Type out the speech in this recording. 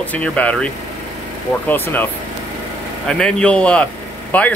In your battery, or close enough. And then you'll buy your